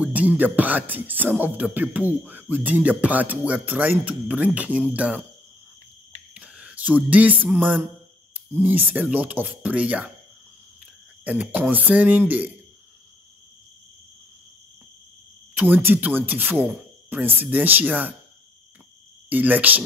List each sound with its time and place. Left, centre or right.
0.0 s speech: right
6.3 s a sound: centre
7.1 s speech: right
8.3 s a sound: right
8.9 s speech: right
11.2 s speech: right
15.5 s speech: right
19.2 s speech: right